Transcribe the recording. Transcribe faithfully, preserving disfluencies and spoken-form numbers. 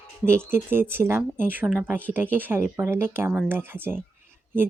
দেখতে চেয়েছিলাম এই সোনা পাখিটাকে শাড়ি পরালে কেমন দেখা যায়। যে।